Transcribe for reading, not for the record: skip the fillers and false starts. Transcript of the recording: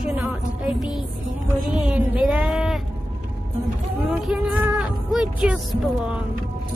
Astronaut, I'd be ready in midair. Looking at we just belong.